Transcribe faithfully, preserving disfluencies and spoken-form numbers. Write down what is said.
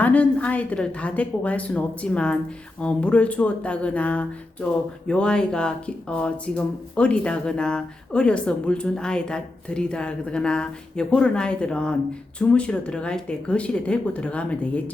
많은 아이들을 다 데리고 갈 수는 없지만 어, 물을 주었다거나 또 요 아이가 기- 어, 지금 어리다거나 어려서 물 준 아이들이다거나 예, 그런 아이들은 주무시러 들어갈 때 거실에 데리고 들어가면 되겠죠.